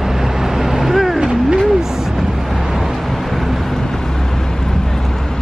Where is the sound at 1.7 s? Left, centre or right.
Centre.